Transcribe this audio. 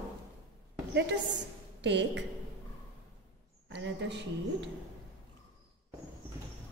Let us take another sheet.